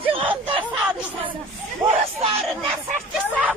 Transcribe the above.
14 saat işləsin. Rusların nə 8 saat.